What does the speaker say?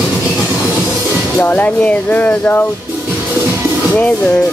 Ils ont l'air niaiseux, eux autres. Niaiseux.